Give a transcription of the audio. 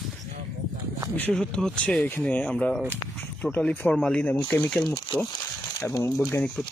বিশেষত্ব হচ্ছে এখানে আমরা টোটালি ফরমালিন এবং কেমিক্যাল মুক্ত এবং বৈজ্ঞানিক।